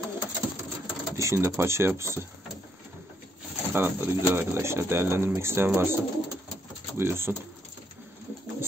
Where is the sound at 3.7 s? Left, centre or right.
Right.